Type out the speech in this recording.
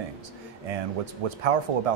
Things. And what's powerful about